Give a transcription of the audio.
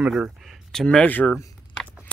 To measure.